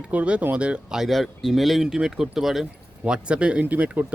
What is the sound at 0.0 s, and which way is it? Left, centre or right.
Speech, centre.